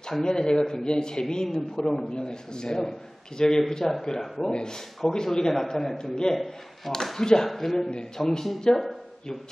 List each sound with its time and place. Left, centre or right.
0.2 s a man's voice: centre
4.4 s a man's voice: left; by 8.8 s centre